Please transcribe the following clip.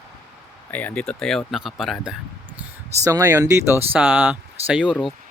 Ayan, dito tayo nakaparada. So ngayon dito sa Europe,